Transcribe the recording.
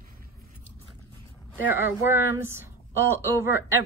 There are worms all over